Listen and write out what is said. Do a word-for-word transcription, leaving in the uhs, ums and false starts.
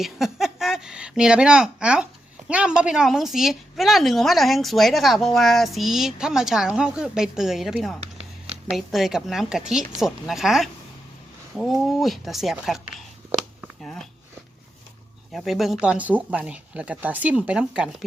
นี่แหละพี่น้อง เอางามบ่พี่น้องเมืองสี เวลาหนึ่งออกมาแล้วแห้งสวยเด้อค่ะ เพราะว่าสีธรรมชาติของเขาคือใบเตยนะพี่น้อง ใบเตยกับน้ำกะทิสดนะคะ โอ้ยตาเสียบคัก นะ เดี๋ยวไปเบิ่งตอนสุกบาดนี้แล้วก็ตาซิมไปน้ำกัน